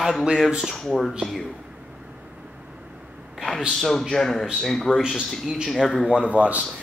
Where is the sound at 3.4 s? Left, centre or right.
Centre.